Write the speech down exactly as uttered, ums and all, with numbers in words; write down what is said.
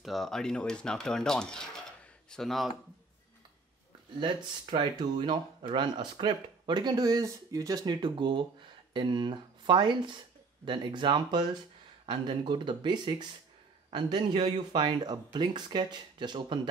The Arduino is now turned on. So now let's try to, you know, run a script. What you can do is you just need to go in files, then examples, and then go to the basics, and then here you find a blink sketch. Just open